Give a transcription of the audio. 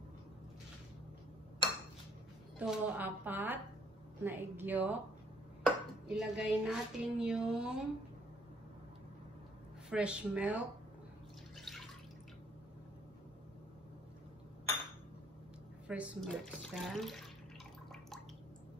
Ito, apat na egg yolk. Ilagay natin yung fresh milk. Fresh milk siya.